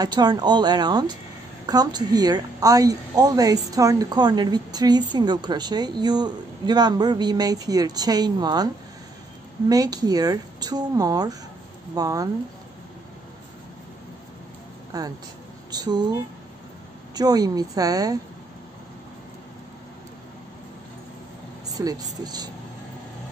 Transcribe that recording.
I turn all around, come to here. I always turn the corner with 3 single crochet. You remember we made here chain 1, make here 2 more, 1 and 2, join with a slip stitch.